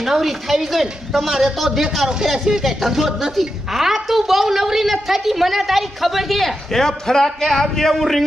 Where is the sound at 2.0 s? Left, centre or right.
Centre.